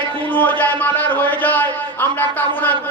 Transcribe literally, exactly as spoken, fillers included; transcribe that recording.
খুন হয়ে যায়, মার্ডার হয়ে যায়। আমরা কামনা।